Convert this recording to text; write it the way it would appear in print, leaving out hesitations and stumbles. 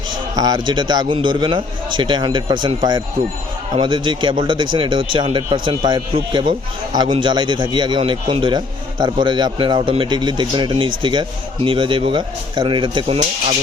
আর যেটাতে আগুন ধরবে না সেটাই 100% ফায়ার প্রুফ। আমাদের যে কেবলটা দেখছেন এটা হচ্ছে 100% ফায়ার প্রুফ কেবল। আগুন জ্বালাইতে থাকি আগে অনেকক্ষণ ধরে, তারপরে যে আপনারা অটোমেটিকলি দেখবেন এটা নিচ থেকে নিভে যাইব গা, কারণ এটাতে কোনো আগুন।